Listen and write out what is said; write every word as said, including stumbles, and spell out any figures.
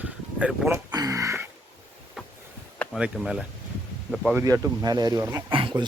ஏறி போகணும் மலைக்கு மேலே. இந்த பகுதியாட்டும் மேலே ஏறி வரணும் கொஞ்சம்.